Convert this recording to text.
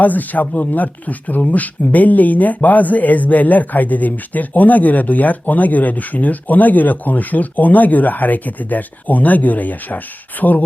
Bazı şablonlar tutuşturulmuş, belleğine bazı ezberler kaydedilmiştir. Ona göre duyar, ona göre düşünür, ona göre konuşur, ona göre hareket eder, ona göre yaşar.